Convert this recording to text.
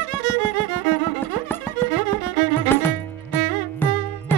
(no speech)